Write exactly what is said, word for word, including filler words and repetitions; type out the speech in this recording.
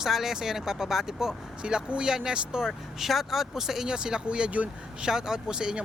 Sales, ayan, nagpapabati po. Sila Kuya Nestor, shout out po sa inyo. Sila Kuya Jun, shout out po sa inyo.